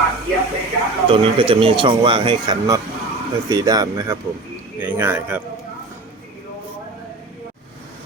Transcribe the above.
ตรงนี้ก็จะมีช่องว่างให้ขันน็อตทั้งสี่ด้านนะครับผมง่ายๆครับ